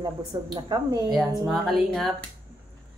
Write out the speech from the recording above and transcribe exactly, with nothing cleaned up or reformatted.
Nabusog na kami. Ayan, so mga kalingap,